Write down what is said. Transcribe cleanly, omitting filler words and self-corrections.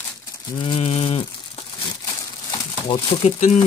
어떻게 뜯?